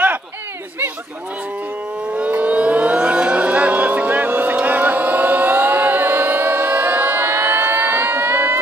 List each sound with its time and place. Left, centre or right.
2.0 s civil defense siren: centre
4.6 s vehicle: right